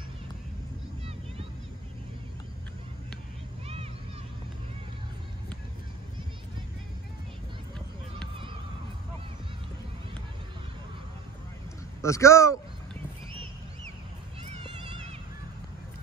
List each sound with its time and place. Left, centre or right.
12.0 s speech: centre